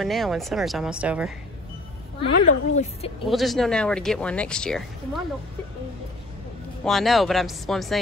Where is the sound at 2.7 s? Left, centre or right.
Left.